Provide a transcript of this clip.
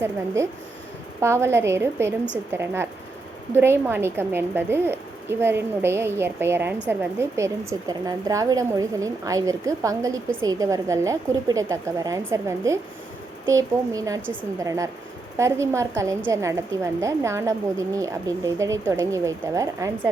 வந்து பாவலரேறு பெரும் சித்திரனார். துரைமாணிக்கம் என்பது இவரினுடைய இயற்பெயர். ஆன்சர் வந்து பெரும் சித்திரனார். திராவிட மொழிகளின் ஆய்விற்கு பங்களிப்பு செய்தவர்களில் குறிப்பிடத்தக்கவர். ஆன்சர் வந்து தேப்போ மீனாட்சி சுந்தரனார். பரிதிமாற் கலைஞர் நடத்தி வந்த ஞானபோதினி அப்படின்ற இதழை தொடங்கி வைத்தவர். ஆன்சர்.